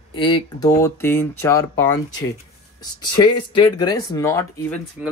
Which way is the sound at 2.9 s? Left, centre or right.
Centre.